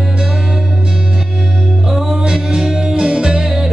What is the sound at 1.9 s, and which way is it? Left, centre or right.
Music, centre.